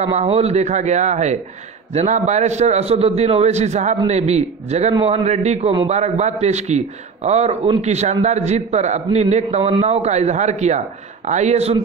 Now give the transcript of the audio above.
माहौल देखा गया है। जनाब बैरिस्टर असदुद्दीन ओवैसी साहब ने भी जगन मोहन रेड्डी को मुबारकबाद पेश की और उनकी शानदार जीत पर अपनी नेक तमन्नाओं का इजहार किया। आइए सुनते।